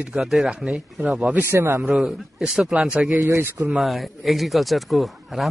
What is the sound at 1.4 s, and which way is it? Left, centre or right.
Speech, right.